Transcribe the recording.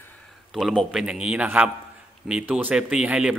ตัวระบบเป็นอย่างนี้นะครับ มีตู้ safety ให้เรียบ